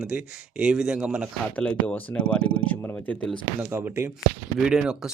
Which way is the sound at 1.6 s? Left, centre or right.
Left.